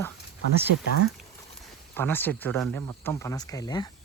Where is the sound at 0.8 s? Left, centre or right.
Left.